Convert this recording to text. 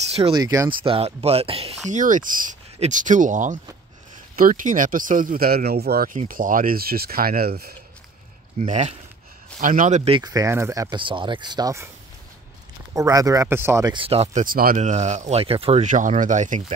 Necessarily against that, but here it's too long. 13 episodes without an overarching plot is just kind of meh. I'm not a big fan of episodic stuff, or rather episodic stuff that's not in a first genre that I think